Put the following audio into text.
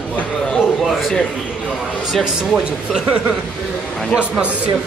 Всех сводит. Понятно. Космос всех.